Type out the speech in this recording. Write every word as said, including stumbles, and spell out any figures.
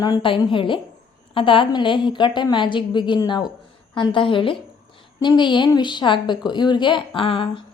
ಒಂದೊಂದು ಟೈಮ್ ಹೇಳಿ. ಅದಾದಮೇಲೆ "ಹಿಕಟೆ ಮ್ಯಾಜಿಕ್ ಬಿಗಿನ್ ನಾವು" ಅಂತ ಹೇಳಿ ನಿಮಗೆ ಏನು ವಿಶ್ ಆಗಬೇಕು ಇವ್ರಿಗೆ.